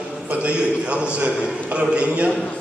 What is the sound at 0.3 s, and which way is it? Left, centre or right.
A man's voice, right.